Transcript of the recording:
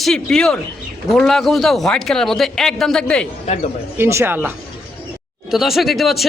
Pure গোল্লা কবুতর white কালারের মধ্যে একদম থাকবে। একদম ভাই। ইনশাআল্লাহ। তো দর্শক দেখতে পাচ্ছেন।